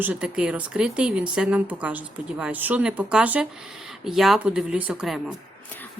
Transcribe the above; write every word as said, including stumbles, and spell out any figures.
Дуже такий розкритий, він все нам покаже, сподіваюсь. Що не покаже, я подивлюсь окремо.